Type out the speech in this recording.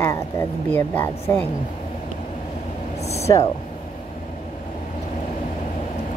That'd be a bad thing. So.